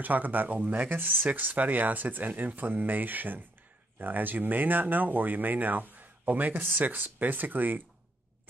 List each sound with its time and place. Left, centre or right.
0.0 s speech: right
0.8 s speech: right